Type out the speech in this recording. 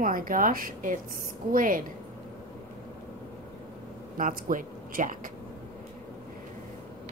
My gosh, it's Squid. Not Squid, Jack.